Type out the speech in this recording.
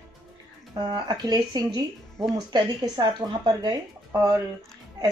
अखिलेश सिंह जी वो मुस्तैदी के साथ वहां पर गए और।